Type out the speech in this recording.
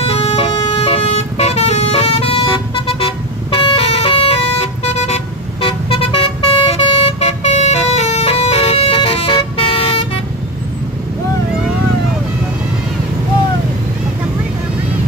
(no speech)